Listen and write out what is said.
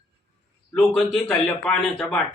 लोक ते चालल्या पाण्याच्या बाट.